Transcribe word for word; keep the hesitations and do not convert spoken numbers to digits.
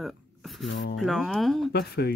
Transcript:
Plante. Pas feuille.